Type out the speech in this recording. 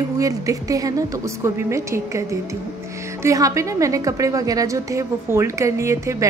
हुए दिखते हैं ना, तो उसको भी मैं ठीक कर देती हूँ। तो यहाँ पे ना मैंने कपड़े वगैरह जो थे वो फोल्ड कर लिए थे।